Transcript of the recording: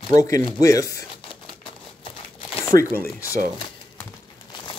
Broken with frequently. So.